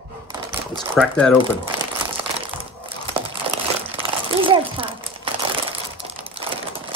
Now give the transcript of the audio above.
Let's crack that open. These are tough.